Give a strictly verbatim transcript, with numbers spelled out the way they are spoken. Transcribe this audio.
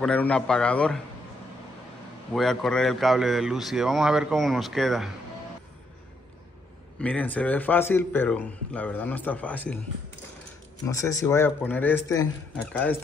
Poner un apagador. Voy a correr el cable de luz y vamos a ver cómo nos queda. Miren, se ve fácil, pero la verdad no está fácil. No sé si voy a poner este acá, este.